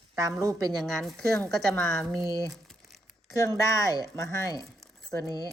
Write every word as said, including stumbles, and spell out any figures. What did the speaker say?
ตามรูปเป็นอย่างนั้น เครื่องก็จะมามี เครื่องได้มาให้ตัวนี้